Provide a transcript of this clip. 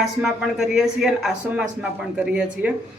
માસમાં પણ કરીએ છીએ અને આસો માસમાં પણ કરીએ છીએ.